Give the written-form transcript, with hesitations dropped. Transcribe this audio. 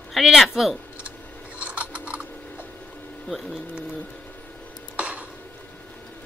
How did that fall? Wait, wait, wait, wait.